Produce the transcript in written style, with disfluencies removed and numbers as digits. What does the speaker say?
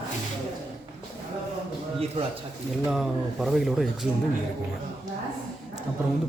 எல்லா பறவைகளோட எக்ஸும் வந்து இங்கே இருக்குங்க. அப்புறம் வந்து.